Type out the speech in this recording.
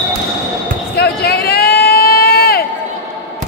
Let's go, Jaden!